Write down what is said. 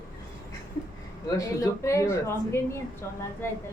এই ওরা সুযোগ লোকের খুঁজে বেড়াচ্ছে। সঙ্গে নিয়ে চলা যায় তাহলে।